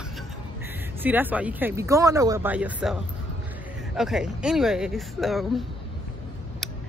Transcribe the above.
See, that's why you can't be going nowhere by yourself. Okay, anyways, so.